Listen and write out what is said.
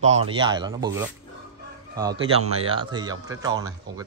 To nó dài lắm, nó bự lắm. Cái dòng này á, thì dòng trái tròn này, còn cái.